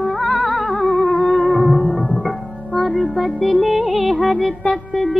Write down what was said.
और बदले हर तकदीर।